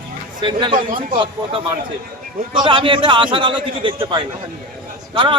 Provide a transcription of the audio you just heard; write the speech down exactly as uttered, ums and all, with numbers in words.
Central এজেন্সির তৎপরতা বাড়ছে, তবে আমি এটা আশার আলো কিছু দেখতে পাই না, কারণ।